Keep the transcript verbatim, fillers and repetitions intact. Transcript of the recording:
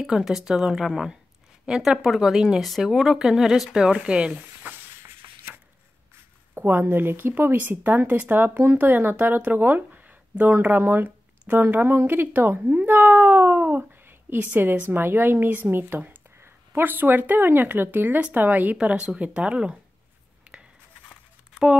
Contestó don Ramón. Entra por Godínez, seguro que no eres peor que él. Cuando el equipo visitante estaba a punto de anotar otro gol, don Ramón, don Ramón gritó ¡No! Y se desmayó ahí mismito. Por suerte, doña Clotilde estaba ahí para sujetarlo.